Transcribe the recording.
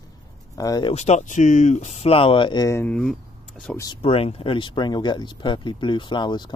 It will start to flower in sort of spring, early spring. You'll get these purpley blue flowers.